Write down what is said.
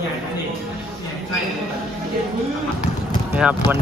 นี่ครับวัน